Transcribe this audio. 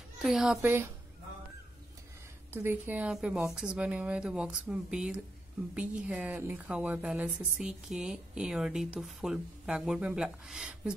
तो यहाँ पे तो देखिए यहाँ पे बॉक्सेस बने हुए हैं, तो बॉक्स में बी है लिखा हुआ है पहले से, सी के ए और डी। तो full black board में ब्लैक।